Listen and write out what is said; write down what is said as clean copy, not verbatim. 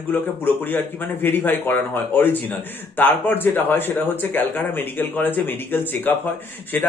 গুলোকে পুরোপুরি আর কি মানে ভেরিফাই করানো হয় অরিজিনাল। তারপর যেটা হয় সেটা হচ্ছে ক্যালকাটা মেডিকেল কলেজে medical check up হয়, সেটা।